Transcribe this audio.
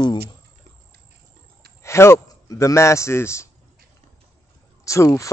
Help the masses to